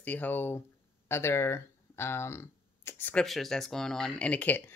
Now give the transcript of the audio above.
The whole other scriptures that's going on in the kit.